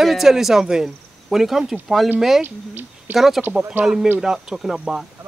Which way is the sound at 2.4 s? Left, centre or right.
Right.